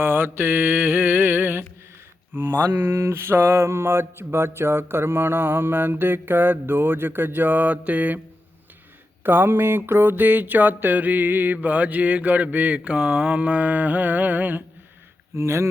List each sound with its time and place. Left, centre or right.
0.0 s mantra: right
9.2 s a sound: right
15.4 s speech: right